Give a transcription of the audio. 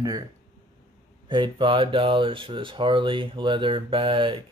Paid $5 for this Harley leather bag.